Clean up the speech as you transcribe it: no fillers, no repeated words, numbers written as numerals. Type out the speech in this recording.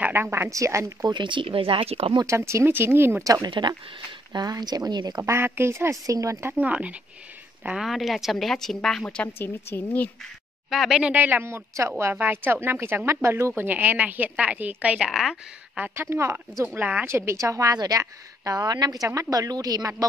Thảo đang bán tri ân cô chú anh chị với giá chỉ có 199.000 một chậu này thôi đó. Đó, anh chị em có nhìn thấy có 3 cây rất là xinh luôn, thắt ngọn này này. Đó, đây là trầm DH93 199.000. Và bên này đây là một chậu, vài chậu 5 cái trắng mắt blue của nhà em này. Hiện tại thì cây đã thắt ngọn, rụng lá, chuẩn bị cho hoa rồi đấy ạ. Đó, 5 cái trắng mắt blue thì mặt bông.